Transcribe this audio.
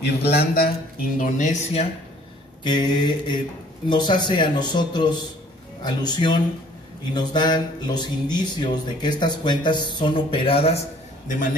Irlanda, Indonesia, que nos hace a nosotros alusión y nos dan los indicios de que estas cuentas son operadas de manera